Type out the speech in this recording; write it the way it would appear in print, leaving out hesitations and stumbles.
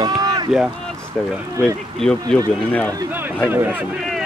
Yeah, there we are. You'll be on it now. I hate my girlfriend.